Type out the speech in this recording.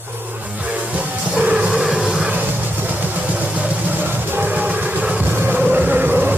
(no speech)